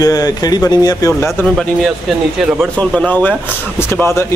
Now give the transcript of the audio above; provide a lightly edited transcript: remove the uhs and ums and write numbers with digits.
खेड़ी बनी हुई है, प्योर लेदर में बनी हुई है, उसके नीचे रबड़ सोल बना हुआ है। उसके बाद।